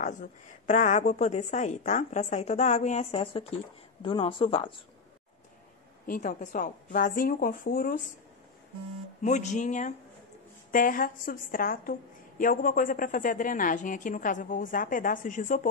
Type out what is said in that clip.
Vaso, pra água poder sair, tá? Pra sair toda a água em excesso aqui do nosso vaso. Então, pessoal, vasinho com furos, mudinha, terra, substrato e alguma coisa pra fazer a drenagem. Aqui, no caso, eu vou usar pedaços de isopor.